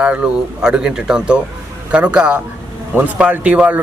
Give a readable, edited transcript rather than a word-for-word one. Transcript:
అడుగించడంతో కనుక మున్సిపాలిటీ వాళ్ళు.